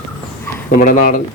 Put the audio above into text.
നമ്മുടെ നാടൻ.